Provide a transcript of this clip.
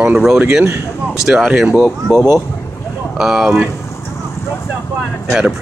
On the road again, still out here in Bobo. Had a